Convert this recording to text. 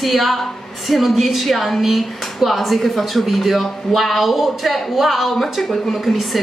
Siano 10 anni quasi che faccio video. Wow, cioè wow, ma c'è qualcuno che mi segue?